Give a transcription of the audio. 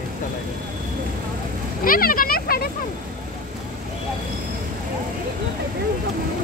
ఏ మన గణేష్ పడేశారు.